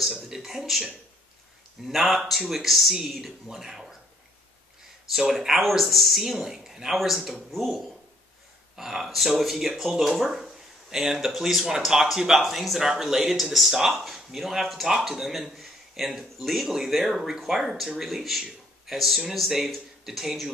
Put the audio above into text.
Of the detention, not to exceed 1 hour. So an hour is the ceiling. An hour isn't the rule. So if you get pulled over and the police want to talk to you about things that aren't related to the stop, you don't have to talk to them. And legally, they're required to release you as soon as they've detained you.